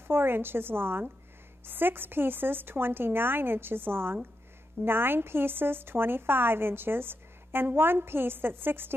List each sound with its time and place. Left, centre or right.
0.1 s a woman's voice: right